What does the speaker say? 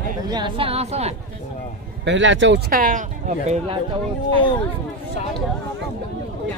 Pem laj tsau tshaj, pem laj tsau tshaj.